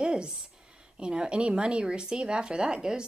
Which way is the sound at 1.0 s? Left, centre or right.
Centre.